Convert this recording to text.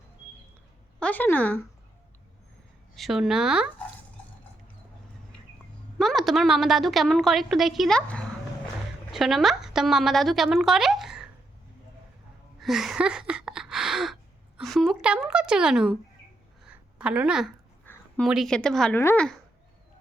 ও সোনা, সোনা মামা, তোমার মামা দাদু কেমন করে একটু দেখিয়ে দাও। সোনা মা, তোমার মামা দাদু কেমন করে? মুখটা এমন করছো কেন? ভালো না? মুড়ি খেতে ভালো না?